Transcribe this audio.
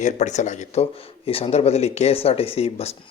ಏರ್ಪಡಿಸಲಾಗಿತ್ತು. ಈ ಸಂದರ್ಭದಲ್ಲಿ KSRTC bus.